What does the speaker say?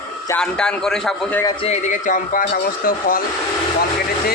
চান টান করে সব বসে গেছে। এদিকে চম্পা সমস্ত ফল ফল কেটেছে।